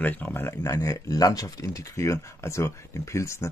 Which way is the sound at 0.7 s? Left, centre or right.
Left.